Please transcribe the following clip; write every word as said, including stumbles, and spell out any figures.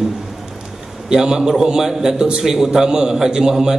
Yang Amat Berhormat Datuk Seri Utama Haji Muhammad.